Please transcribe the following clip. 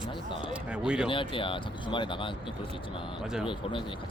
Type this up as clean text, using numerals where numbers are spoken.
하겠다. 네, 오히려. 연애할 때야 자꾸 주말에 나가는 좀 그럴 수 있지만 맞아요. 오히려 결혼해서 같이.